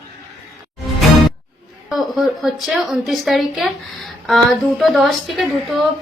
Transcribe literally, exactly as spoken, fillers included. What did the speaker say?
হ- হচ্ছে উনত্রিশ তারিখে দুটো দশ থেকে দুটো।